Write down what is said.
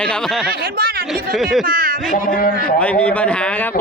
ครับ เห็นว่านั่นที่เป็นแม่ป่า ไม่มีปัญหาครับ